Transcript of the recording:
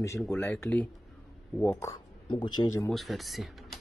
Machine go likely work. We go change the MOSFET see.